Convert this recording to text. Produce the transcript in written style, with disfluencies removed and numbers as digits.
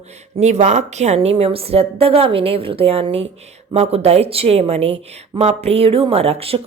నీ వాక్యాన్ని మేము శ్రద్ధగా వినే హృదయాన్ని మాకు దయచేయమని మా ప్రియుడు, మా రక్షకుడు.